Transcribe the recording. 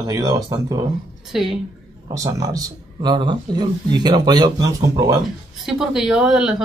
Les ayuda bastante, ¿verdad? Sí. A sanarse, la verdad. Yo dijera por allá lo tenemos comprobado. Sí, porque yo de las